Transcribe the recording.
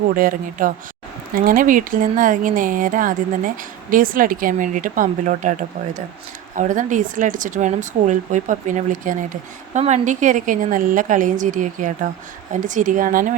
കൂടെ ഇറങ്ങിട്ടോ. അങ്ങനെ വീട്ടിൽ നിന്ന് ഇറങ്ങി നേരെ ആദ്യം തന്നെ ഡീസൽ അടിക്കാൻ വേണ്ടിയിട്ട് പമ്പിലോട്ടാട്ടോ പോയത്. അവിടെ നിന്ന് ഡീസൽ അടിച്ചിട്ട് വേണം സ്കൂളിൽ പോയി പപ്പീനെ വിളിക്കാനായിട്ട്. അപ്പം വണ്ടി കയറി കഴിഞ്ഞാൽ നല്ല കളിയും ചിരിയൊക്കെ കേട്ടോ. അവന്റെ ചിരി കാണാനും.